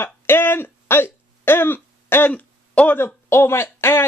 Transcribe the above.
N I M N O the O my I.